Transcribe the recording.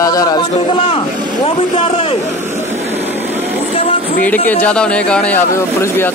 जा रहा है इसको। वो भी तैयार रहे। भीड़ के ज्यादा होने के कारण यहाँ पे पुलिस भी आ।